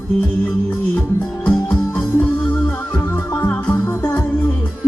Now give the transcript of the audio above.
ที่ เมื่อหาป่ามาได้